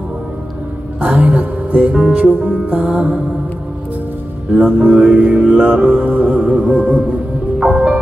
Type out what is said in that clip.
Ai đặt tên chúng ta là người lạ?